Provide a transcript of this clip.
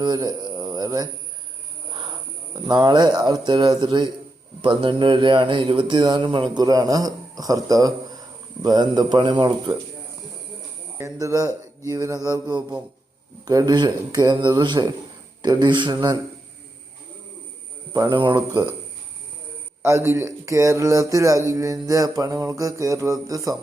വരെ, നാളെ അർദ്ധരാത്രി 12 വരെയാണ്. 24 മണിക്കൂറാണ് ഹർത്താൽ, പണിമുടക്ക്. കേന്ദ്ര ജീവനക്കാർക്കൊപ്പം കേന്ദ്ര ട്രഡീഷണൽ പണിമുടക്ക്. കേരളത്തിൽ അഖിലേന്ത്യാ പണിമുടക്ക്. കേരളത്തിൽ.